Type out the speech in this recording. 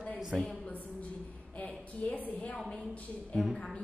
Dar exemplo, assim, de que esse realmente é o caminho.